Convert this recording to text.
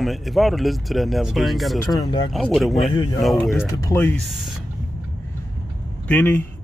If I would have listened to that navigation system, I would have went nowhere. It's the place. Benny.